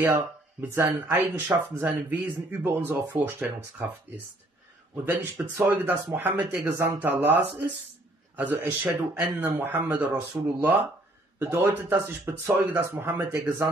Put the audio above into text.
Der mit seinen Eigenschaften, seinem Wesen über unserer Vorstellungskraft ist. Und wenn ich bezeuge, dass Mohammed der Gesandte Allahs ist, also Ashhadu anna Muhammad Rasulullah, bedeutet das, ich bezeuge, dass Mohammed der Gesandte